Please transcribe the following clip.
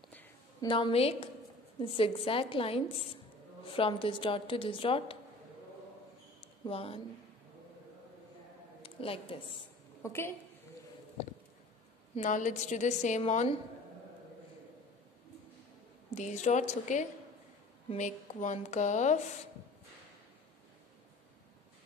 Now make zigzag lines from this dot to this dot. 1, like this. Okay. Now let's do the same on these dots. Okay, make one curve.